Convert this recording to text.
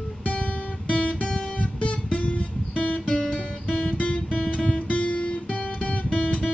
(no speech)